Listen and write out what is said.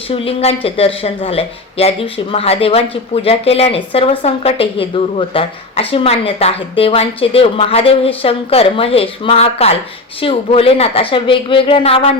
शिवलिंगांचे दर्शन झाले. या दिवशी महादेवांची पूजा केल्याने सर्व संकटे हे दूर होतात अशी मान्यता आहे. देवांचे देव महादेव हे शंकर, महेश, महाकाल, शिव, भोलेनाथ अशा वेगवेगळ्या नावांनी.